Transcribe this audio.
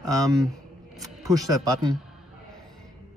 Push that button.